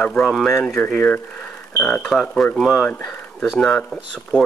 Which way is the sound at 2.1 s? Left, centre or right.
Centre.